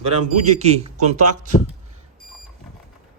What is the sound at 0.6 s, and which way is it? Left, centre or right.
Speech, centre.